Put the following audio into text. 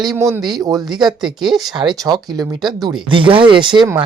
কালী মন্দির ওল্ড দীঘার থেকে 6.5 কিলোমিটার দূরে। দীঘায় এসে।